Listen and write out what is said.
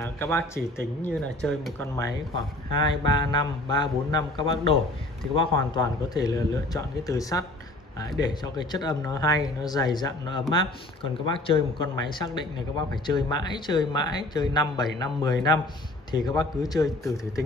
Các bác chỉ tính như là chơi một con máy khoảng 2 3 năm, 3 4 năm các bác đổi thì các bác hoàn toàn có thể lựa chọn cái từ sắt. Đấy, để cho cái chất âm nó hay, nó dày dặn, nó ấm áp. Còn các bác chơi một con máy xác định là các bác phải chơi mãi, chơi mãi, chơi 5 7 năm, 10 năm thì các bác cứ chơi từ thủy tinh.